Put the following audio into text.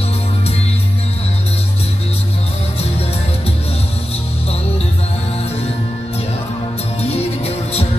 Reunite us to this country that we love, undivided. Yeah. You either go to church.